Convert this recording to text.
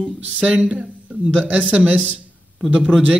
Send the SMS to the project.